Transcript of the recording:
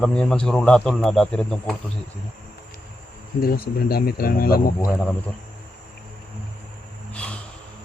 Alam niyo naman siguro lahat, tol, na dati rin tong kulto si Hindi lang, sobrang dami talaga ng lamok. Buhay na kami, tol.